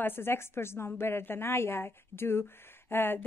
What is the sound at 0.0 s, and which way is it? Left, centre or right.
A woman's voice, left.